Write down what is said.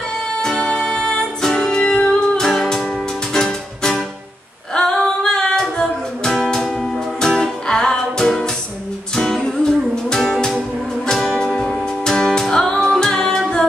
To you. Oh, my love, I will send to you. Oh, my love.